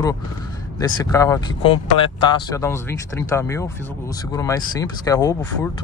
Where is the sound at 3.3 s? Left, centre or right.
Centre.